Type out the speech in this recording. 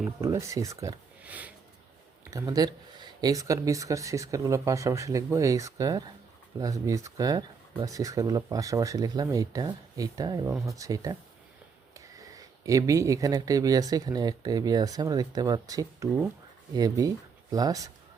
করলে C square. আমাদের a square, b square, c স্কোয়ারগুলো পাশাপাশি লিখবো। A square plus b square plus c স্কোয়ারগুলো পাশাপাশি লিখলাম, এইটা, এইটা এবং হচ্ছে এইটা। এবি, এখানে একটা এবি আছে, এখানে একটা এবি আছে। আমরা দেখতে পাচ্ছি two AB plus.